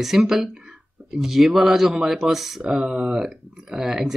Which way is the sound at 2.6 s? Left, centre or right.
Centre.